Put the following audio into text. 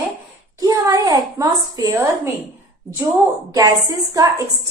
कि हमारे एटमॉस्फेयर में जो गैसेस का